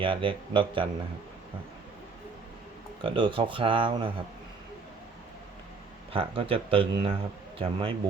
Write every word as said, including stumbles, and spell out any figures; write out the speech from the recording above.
ญาตเรียกดอกจันนะครับ ก็โดยคร่าวๆนะครับ พระก็จะตึงนะครับ จะไม่บ